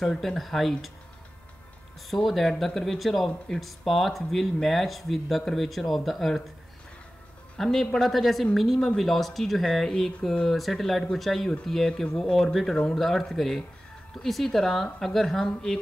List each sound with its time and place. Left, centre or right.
0.0 s speech: centre
2.0 s speech: centre
7.5 s speech: centre